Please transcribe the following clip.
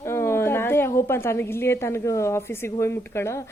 ನಾನೇ ಹೋಪ ತನಗೆ ಇಲ್ಲಿಯೇ ತನಗೆ ಆಫೀಸಿಗೆ ಹೋಗಿ ಮುಟ್ಕಳ.